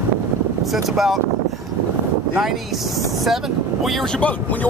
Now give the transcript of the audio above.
Since about 97. What year was your boat? When you